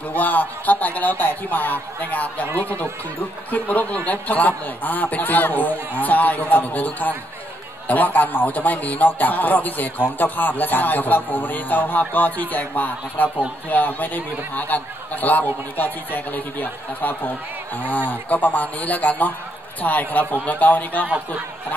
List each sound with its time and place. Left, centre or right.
0.1 s speech: left
2.4 s speech: right
3.5 s speech: left